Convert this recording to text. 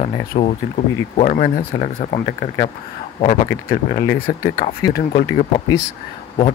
है। सो जिनको भी रिक्वायरमेंट है सेलर के साथ कॉन्टैक्ट करके आप और बाकी डिटेल वगैरह ले सकते हैं। काफ़ी बेहतरीन क्वालिटी के पपीज़ बहुत।